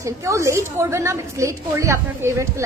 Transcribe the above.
কেউ লেট করবেন না, because late করলে আপনার ফেভারিট।